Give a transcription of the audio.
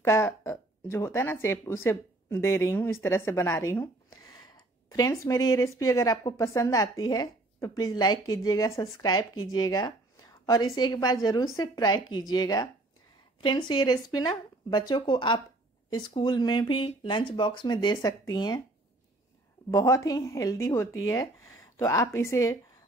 का जो होता है ना शेप, उसे दे रही हूँ, इस तरह से बना रही हूँ। फ्रेंड्स, मेरी ये रेसिपी अगर आपको पसंद आती है तो प्लीज़ लाइक कीजिएगा, सब्सक्राइब कीजिएगा और इसे एक बार ज़रूर से ट्राई कीजिएगा। फ्रेंड्स, ये रेसिपी ना बच्चों को आप स्कूल में भी लंच बॉक्स में दे सकती हैं, बहुत ही हेल्दी होती है। तो आप इसे